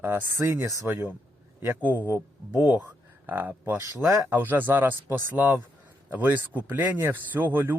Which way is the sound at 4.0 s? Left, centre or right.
Right.